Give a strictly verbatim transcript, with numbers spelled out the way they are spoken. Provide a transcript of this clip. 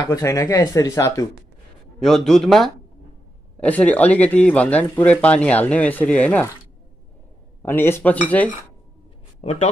आएको छैन क्या यसरी सातु। यो दुधमा यसरी अलिकति भन्दा पनि पुरै पानी हाल्ने हो यसरी हैन। अनि यसपछि चाहिँ अब।